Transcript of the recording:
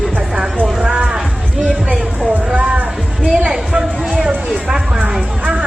ภาษาโคราช มีเพลงโคราช มีแหล่งท่องเที่ยวอีกมากมายอาหาร